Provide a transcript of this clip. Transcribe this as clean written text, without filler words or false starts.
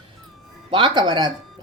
வாக்க வராது.